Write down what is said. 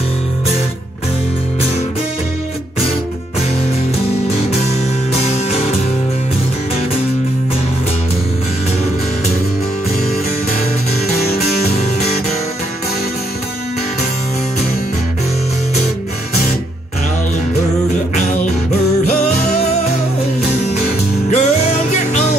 Alberta, Alberta, girl, you're